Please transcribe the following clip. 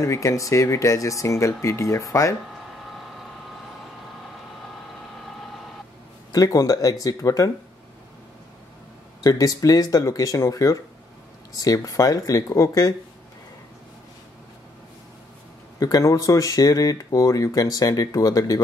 We can save it as a single PDF file. Click on the exit button. So it displays the location of your saved file. Click OK. You can also share it or you can send it to other devices.